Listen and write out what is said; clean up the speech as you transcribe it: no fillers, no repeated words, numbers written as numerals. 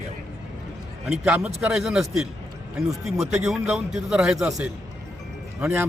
आणि कामच करायचं नसतील आणि नुसती मतं घेऊन जाऊन तिथं जर राहायचं असेल आणि.